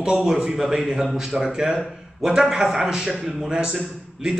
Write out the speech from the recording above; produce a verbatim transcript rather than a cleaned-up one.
تطور فيما بينها المشتركات وتبحث عن الشكل المناسب.